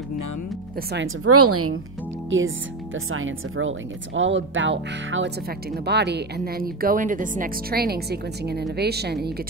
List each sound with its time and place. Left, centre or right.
0.9 s a woman's voice: right
2.2 s speech: right